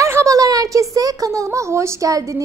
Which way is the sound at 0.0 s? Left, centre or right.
Right.